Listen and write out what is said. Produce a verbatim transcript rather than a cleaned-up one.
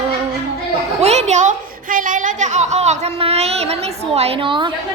อุ้ยเดี๋ยวไฮไลท์แล้วจะเอาเอาออกทำไม มันไม่สวยเนาะ